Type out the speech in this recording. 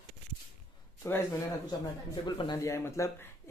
तो गाइस मैंने ना कुछ अपना टाइम टेबल बना लिया है, मतलब।